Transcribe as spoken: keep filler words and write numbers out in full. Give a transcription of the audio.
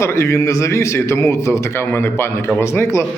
І він не завівся, і тому така в мене паніка возникла.